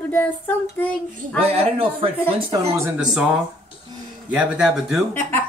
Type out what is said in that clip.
Something. Wait, I didn't know Fred Flintstone was in the song. Yabba Dabba Doo?